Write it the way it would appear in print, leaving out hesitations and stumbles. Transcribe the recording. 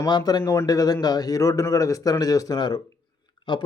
సమాంతరంగా ఉండే విధంగా ఈ రోడ్డును కూడా విస్తరణ చేస్తున్నారు. అప్పుడు.